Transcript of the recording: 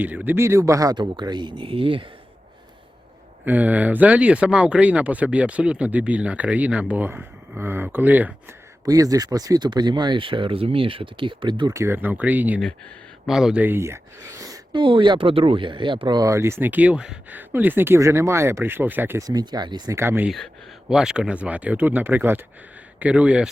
Дебілів багато в Україні. І взагалі сама Україна по собі абсолютно дебільна країна, бо коли поїздиш по світу, понімаєш, розумієш, що таких придурків, як на Україні, не мало де і є. Ну, я про друге, я про лісників. Ну, лісників вже немає, прийшло всяке сміття. Лісниками їх важко назвати. Отут, наприклад, керує.